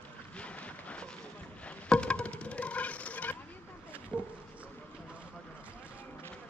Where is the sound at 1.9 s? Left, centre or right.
Centre.